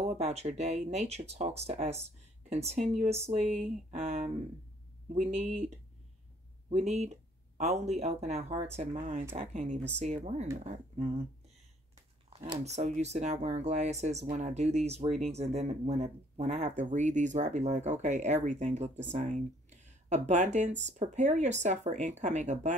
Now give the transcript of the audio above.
About your day. Nature talks to us continuously. We need only open our hearts and minds. I can't even see it. I'm so used to not wearing glasses when I do these readings, and then when I have to read these, where I be like, okay, everything looked the same. Abundance. Prepare yourself for incoming abundance.